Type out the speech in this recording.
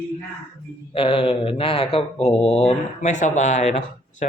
หน้าก็ไม่ดี เออหน้าก็โอ้ไม่สบายเนาะใช่